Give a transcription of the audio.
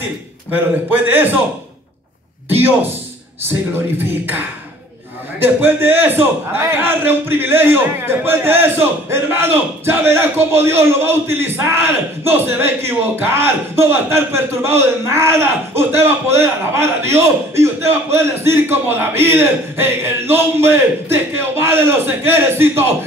Pero después de eso, Dios se glorifica. Después de eso, agarre un privilegio. Después de eso, hermano, ya verá cómo Dios lo va a utilizar. No se va a equivocar, no va a estar perturbado de nada. Usted va a poder alabar a Dios y usted va a poder decir como David: en el nombre de Jehová de los ejércitos.